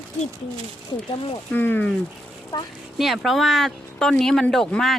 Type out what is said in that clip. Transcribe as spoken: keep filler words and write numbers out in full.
กี่ปีถึงจะหมด อืม ปะ เนี่ยเพราะว่าต้นนี้มันดกมาก